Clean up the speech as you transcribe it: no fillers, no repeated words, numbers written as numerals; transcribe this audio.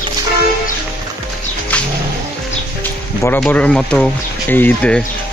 বরাবরের মতো এই ঈদে।